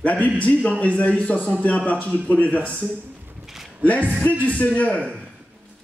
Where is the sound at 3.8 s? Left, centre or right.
Left.